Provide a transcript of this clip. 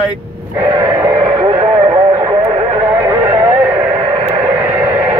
Good night, last squad. Good night, good night.